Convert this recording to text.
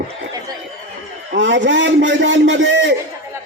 Azad मैदानमध्ये.